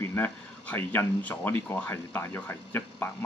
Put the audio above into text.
邊咧係印咗呢個係大約係100萬。